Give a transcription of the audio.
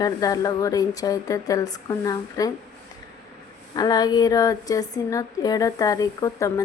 ధరల గురించి అయితే తెలుసుకుందాం ఫ్రెండ్స్. అలాగే ఈరోజు వచ్చేసి 7వ తారీఖు 9.